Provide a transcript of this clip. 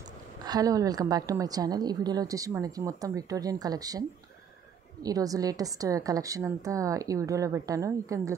Hello, welcome back to my channel. ఈ వీడియోలో వచ్చేసి మనకి మొత్తం విక్టోరియన్ కలెక్షన్, ఈరోజు లేటెస్ట్ కలెక్షన్ అంతా ఈ వీడియోలో పెట్టాను. ఇక ఇందులో.